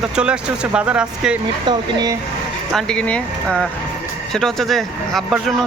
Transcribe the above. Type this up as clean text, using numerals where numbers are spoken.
তো চলে আসছে হচ্ছে বাজার আজকে মিফতাহুলকে নিয়ে, আন্টিকে নিয়ে। সেটা হচ্ছে যে আব্বার জন্য।